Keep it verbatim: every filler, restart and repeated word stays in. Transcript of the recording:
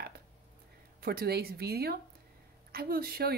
For today's video, I will show you.